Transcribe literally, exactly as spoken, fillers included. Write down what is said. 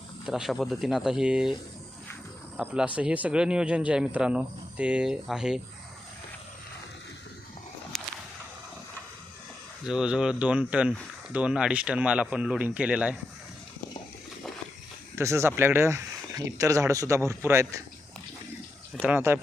तर अशा पद्धतीनं आता हे आपलं असं हे सगळं नियोजन जे आहे मित्रांनो ते आहे. जवळजवळ दोन टन दोन अडीच टन माल आपण लोडिंग केलेला आहे. तसंच आपल्याकडं इतर झाडंसुद्धा भरपूर आहेत मित्रांनो. आता.